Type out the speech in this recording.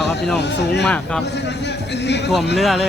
ครับพี่น้อง สูงมากครับ ท่วมเรือเลย